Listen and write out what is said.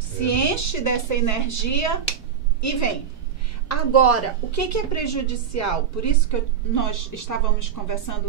Se enche dessa energia e vem. Agora, o que que é prejudicial? Por isso que nós estávamos conversando.